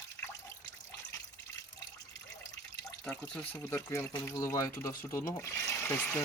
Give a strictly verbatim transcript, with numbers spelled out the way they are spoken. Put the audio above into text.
Так, оце все ведерко я, напевно, виливаю туди все до одного. Хай.